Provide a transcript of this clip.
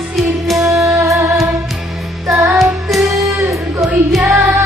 Sirna, tak tergoyahkan.